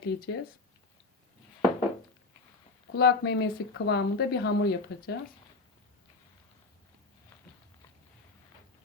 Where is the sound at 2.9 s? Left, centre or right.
Left.